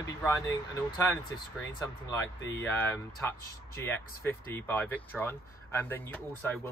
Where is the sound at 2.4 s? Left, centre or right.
Centre.